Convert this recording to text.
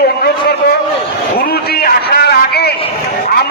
অনুরোধ করবো, গুরুজি আসার আগে।